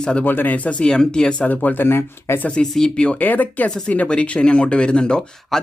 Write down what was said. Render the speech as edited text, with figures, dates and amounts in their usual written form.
അതുപോലെ തന്നെ SSC MTS, അതുപോലെ തന്നെ SSC CPO, ഏതൊക്കെ SSCന്റെ പരീക്ഷ ഇനി അങ്ങോട്ട് വരുന്നുണ്ടോ.